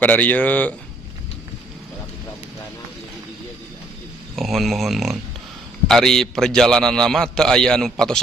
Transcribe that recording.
Kadarieu. Mohon, mohon, mohon. Ari perjalanan nama teu aya anu patos.